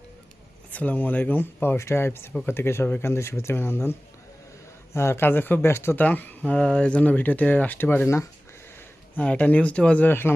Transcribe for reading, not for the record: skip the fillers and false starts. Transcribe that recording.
আসসালামু আলাইকুম, পাওয়ার star IPC পক্ষ থেকে সবাইকে আন্তরিক শুভেচ্ছা অভিনন্দন। কাজে খুব ব্যস্ততা, এই জন্য ভিডিওতে আসতে পারি না। একটা নিউজ দেওয়ার জন্য আসলাম।